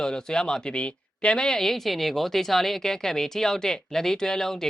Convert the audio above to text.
လို့ဆိုရမှာဖြစ်ပြီး ပြိုင်ဘက်ရဲ့အရေးအခြေအနေကိုတေချာလေးအကဲခတ်ပြီး ထိရောက်တဲ့လက်သီးတွဲလုံးတွေ